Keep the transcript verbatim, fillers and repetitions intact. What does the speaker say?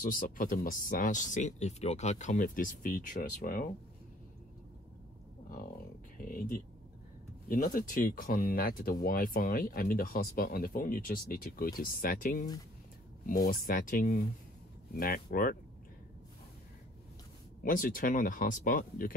Also support the massage seat if your car come with this feature as well. Okay, the, in order to connect the Wi-Fi, I mean the hotspot on the phone, you just need to go to setting, more setting, network. Once you turn on the hotspot, you can